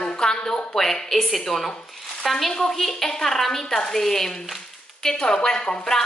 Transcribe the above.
Buscando pues ese tono. También cogí estas ramitas de... que esto lo puedes comprar.